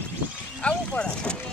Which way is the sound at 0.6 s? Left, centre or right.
Left.